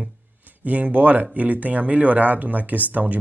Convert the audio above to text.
E embora ele tenha melhorado na questão de